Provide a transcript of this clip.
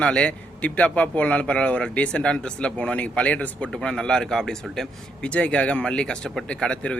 டிப்டாப்பாக போகலனாலும் பரவாயில்ல, ஒரு டீசெண்டான ட்ரெஸ்ஸில் போகணும், நீங்கள் பழைய ட்ரெஸ் போட்டு போனால் நல்லா இருக்கா அப்படின்னு சொல்லிட்டு விஜய்க்காக மல்லி கஷ்டப்பட்டு கடத்தெரு.